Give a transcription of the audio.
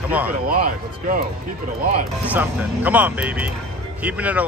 Come on. Keep it alive. Let's go. Keep it alive. Something. Come on, baby. Keeping it alive.